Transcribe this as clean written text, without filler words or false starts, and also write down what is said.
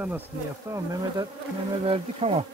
Anasını yaptı ama meme verdik ama.